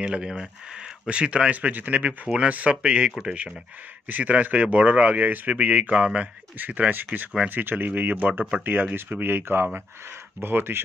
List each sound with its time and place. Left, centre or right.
0.0 s speech: centre; by 10.8 s right